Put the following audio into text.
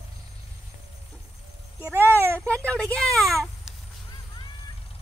কে রে ফ্যানটা উঠে গে।